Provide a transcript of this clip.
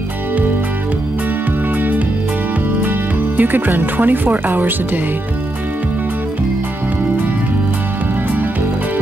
You could run 24 hours a day.